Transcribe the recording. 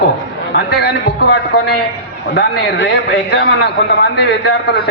అంతేగాని బుక్ పట్టుకొని దాన్ని రేపు ఎగ్జామ్ అన్న కొంతమంది విద్యార్థులు.